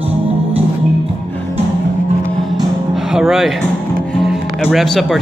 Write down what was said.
All right, that wraps up our